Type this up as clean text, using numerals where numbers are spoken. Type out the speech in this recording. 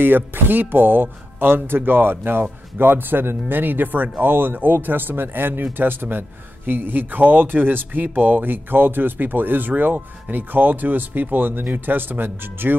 A people unto God. Now, God said in many different, all in the Old Testament and New Testament, He called to his people, he called to his people Israel, and he called to his people in the New Testament, Jew.